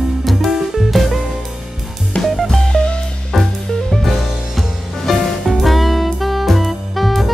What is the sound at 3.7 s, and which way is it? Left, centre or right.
Music, centre.